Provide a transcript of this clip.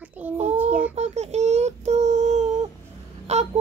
Ini dia. Oh, pakai itu. Aku.